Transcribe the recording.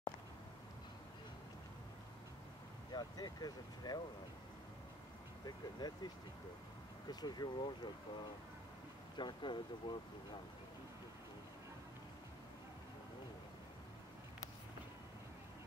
Ja, te, ki začnejo, ne. Te, ne tisti, ki so že vložili, pa čakajo, da bojo prodali. Pa tisti, ki.